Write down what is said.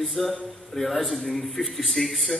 Realized in 56.